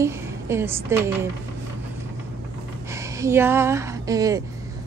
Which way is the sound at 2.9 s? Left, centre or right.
Centre.